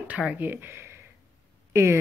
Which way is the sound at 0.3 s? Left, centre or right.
Right.